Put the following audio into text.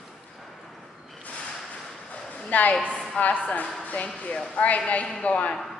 Nice, awesome, thank you. All right, now you can go on.